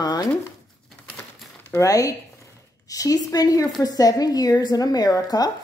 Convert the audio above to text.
Right? She's been here for 7 years in America.